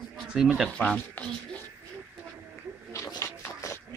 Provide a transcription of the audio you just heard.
ซื้อมาจากฟาร์ม